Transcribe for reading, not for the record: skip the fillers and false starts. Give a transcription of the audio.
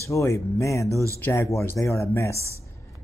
Oh man, those Jaguars, they are a mess.